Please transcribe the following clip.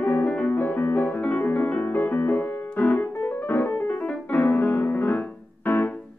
(no speech)